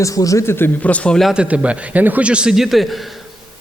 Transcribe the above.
Служити тобі, прославляти тебе. Я не хочу сидіти.